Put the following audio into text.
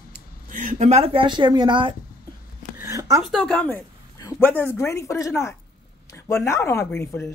No matter if y'all share me or not, I'm still coming. Whether it's granny footage or not. Well, now I don't have granny footage.